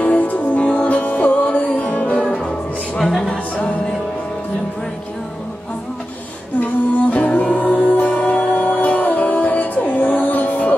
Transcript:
Don't wanna fall in love. This gonna break your heart. No, I don't wanna fall.